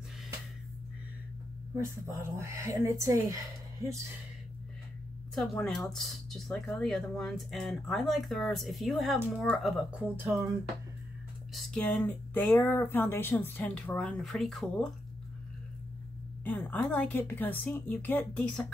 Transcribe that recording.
Where's the bottle? And it's a 1 ounce, just like all the other ones. And I like theirs. If you have more of a cool tone skin, their foundations tend to run pretty cool. And I like it because, see, you get decent